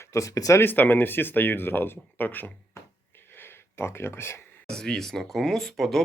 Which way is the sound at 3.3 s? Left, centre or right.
Left.